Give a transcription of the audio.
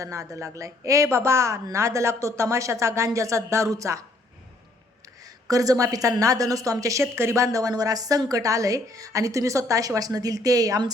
नाद लागलाय. ए बाबा, नाद लागतो तमाशाचा, गांजाचा, दारूचा, कर्जमाफीचा नाद नसतो. आमच्या शेतकरी बांधवांवर आज संकट आलंय आणि तुम्ही स्वतः आश्वासनं दिल ते आमचं.